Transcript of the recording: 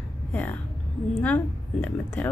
Yeah፣ እና እንደምታየው።